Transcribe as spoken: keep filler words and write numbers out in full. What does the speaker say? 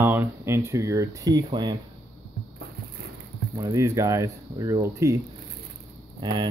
Into your T-clamp, one of these guys with your little T, and